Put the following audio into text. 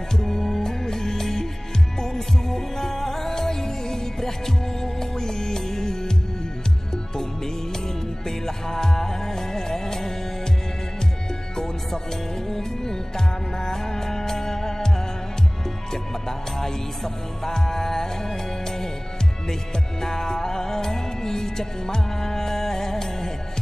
ព្រួយបួងសួងអើយព្រះជួយ ពុំមានពេលហើយកូនសុខកាលណា ចិត្តម្ដាយសុខដែរ នេះពិតណាចិត្តម៉ែ។